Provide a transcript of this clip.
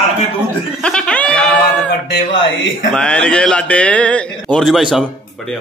में दूध। क्या बात है बड्डे भाई। मैं के लाडे। और जी भाई साहब? बढ़िया।